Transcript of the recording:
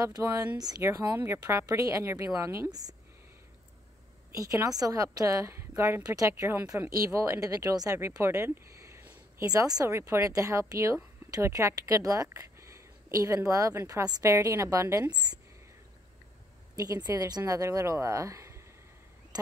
Loved ones, your home, your property, and your belongings. He can also help to guard and protect your home from evil, individuals have reported. He's also reported to help you to attract good luck, even love and prosperity and abundance. You can see there's another little